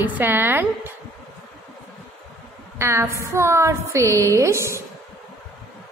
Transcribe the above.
Elephant. F for fish.